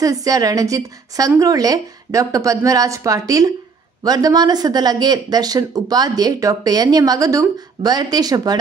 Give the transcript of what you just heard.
ಸದಸ್ಯ Ranjit ಸಂಗ್ರೋಳೆ, doctor Padmaraj Patil, Vardhamana Sadalage, Darshan Upadhye, doctor N A Magadum, Bharatesh.